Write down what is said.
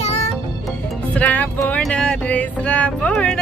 ଶ୍ରାବଣ ରେ ଶ୍ରାବଣ।